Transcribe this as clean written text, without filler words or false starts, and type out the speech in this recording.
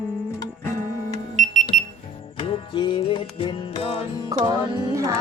ทุกชีวิตดิ้นรน ค้นหา